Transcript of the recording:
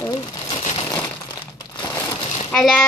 Oh. Hello.